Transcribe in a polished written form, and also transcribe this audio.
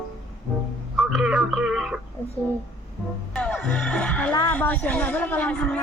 โอเค โอเค โอเค ลาล่าเบาเสียงหน่อยเพราะเรากำลังทำงาน